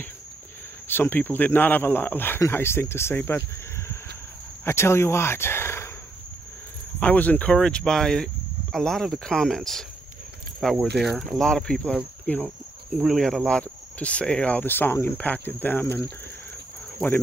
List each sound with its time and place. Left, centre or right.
0.8 s speech: left
4.6 s speech: left
7.0 s speech: left
7.5 s speech: centre
12.4 s speech: centre
13.2 s speech: centre
14.7 s speech: left
15.1 s speech: left